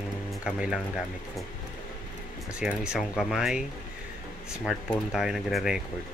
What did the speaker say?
Kamay lang ang gamit ko. Kasi ang isang kamay, smartphone tayo nagre-record.